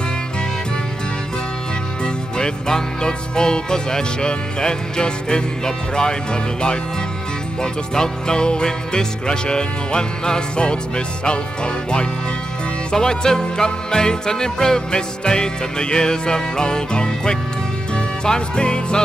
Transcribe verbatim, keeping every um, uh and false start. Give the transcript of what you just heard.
With manhood's full possession and just in the prime of life, but I doubt no indiscretion when I sought myself a wife. So I took a mate and improved my state, and the years have rolled on quick. Time speeds.